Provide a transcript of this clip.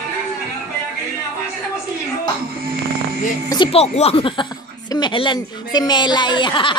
Si Pokwang. Si Melan. Si Melay.